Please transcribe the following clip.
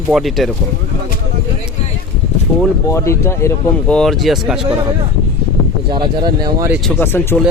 বডিটা এরকম, ফুল বডিটা এরকম গর্জিয়াস কাজ করা হবে। তো যারা যারা নেওয়ার ইচ্ছুক আছেন চলে।